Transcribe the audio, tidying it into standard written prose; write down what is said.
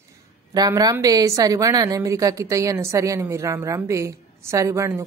राम राम बे सारी बाहणां ने, मेरी काकी ताइयां ने, सारियां ने मेरी राम राम बे। सारी बाहण।